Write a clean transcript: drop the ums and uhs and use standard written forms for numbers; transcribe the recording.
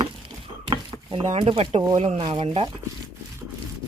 അല്ലാണ്ട് പട്ടുപോലൊന്നാവണ്ട.